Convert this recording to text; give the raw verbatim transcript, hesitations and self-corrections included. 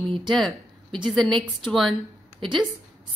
Which is the next one? It is.